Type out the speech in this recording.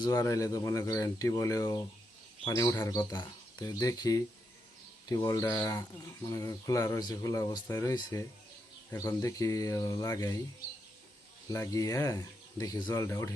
জোয়ার এলে তো মনে করেন টিউবওয়েলেও পানি ওঠার কথা। তো দেখি টিউবওয়েলটা মনে করেন খোলা রয়েছে, খোলা অবস্থায় রয়েছে। এখন দেখি লাগিয়ে দেখি জলটা ওঠে।